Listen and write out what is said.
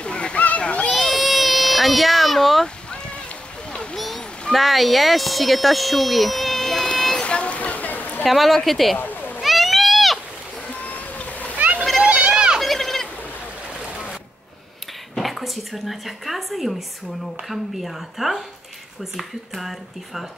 Andiamo? Dai, esci che t'asciughi. Chiamalo anche te. Eccoci tornati a casa, io mi sono cambiata, così più tardi faccio.